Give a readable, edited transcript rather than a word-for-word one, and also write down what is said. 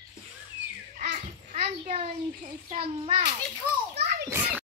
I'm doing some mud.